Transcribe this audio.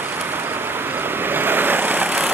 (no speech)